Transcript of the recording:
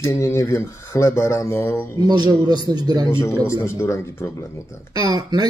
Nie wiem, chleba rano może urosnąć do rangi problemu. Urosnąć do rangi problemu, tak. A